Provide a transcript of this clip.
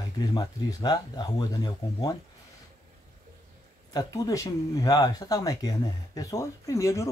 Igreja Matriz lá, da rua Daniel Comboni. Tá tudo assim já, você sabe como é que é, né? Pessoas primeiro de Ouro.